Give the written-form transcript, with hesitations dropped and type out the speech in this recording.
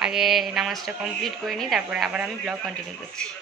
আগে নামাজটা কমপ্লিট করে নিই, তারপরে আবার আমি ব্লগ কন্টিনিউ করছি।